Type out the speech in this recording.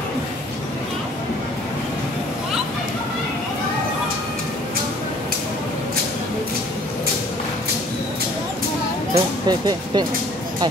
Thế.